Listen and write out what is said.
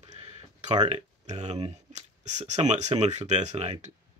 cart somewhat similar to this, and I